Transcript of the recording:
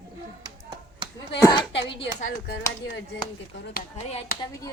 મેં કહ્યું આજતા વિડીયો ચાલુ કરવા દો, જન કે કરો તા ખરી આજતા વિડીયો.